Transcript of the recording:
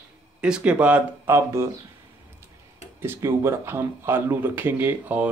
इसके बाद अब इसके ऊपर हम आलू रखेंगे और।